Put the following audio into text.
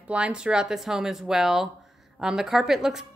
Blinds throughout this home as well. The carpet looks